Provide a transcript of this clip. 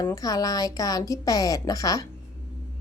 ค่ะรายการที่ 8 นะคะ